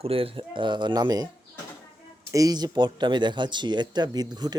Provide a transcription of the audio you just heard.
ঠাকুরের নামে এই যে পটটা আমি দেখাচ্ছি, একটা বিদঘুটে।